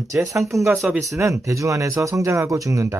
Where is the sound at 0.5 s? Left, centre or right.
Right.